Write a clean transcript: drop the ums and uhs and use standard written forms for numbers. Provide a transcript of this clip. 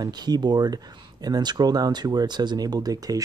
Keyboard, and then scroll down to where it says enable dictation.